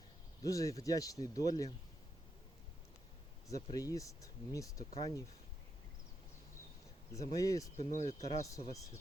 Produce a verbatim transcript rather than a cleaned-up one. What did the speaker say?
Дуже вдячний долі за приїзд у місто Канів. За моєю спиною Тарасова.